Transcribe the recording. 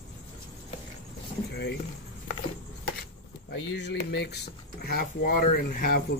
Okay. I usually mix half water and half of